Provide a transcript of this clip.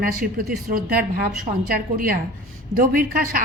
সন্ন্যাসীর প্রতি শ্রদ্ধার ভাব সঞ্চার করিয়া দবির খাঁ।